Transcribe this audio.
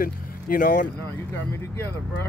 And you know. No, you got me together, bro.